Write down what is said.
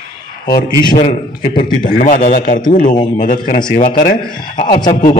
और ईश्वर के प्रति धन्यवाद अदा करते हुए लोगों की मदद करें, सेवा करें। आप सबको।